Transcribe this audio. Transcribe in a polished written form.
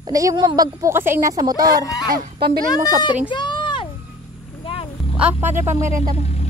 Yung bag po kasi ay nasa motor. Ay, pambilin mo soft drinks. Yan. Ah, father, pamerienda mo.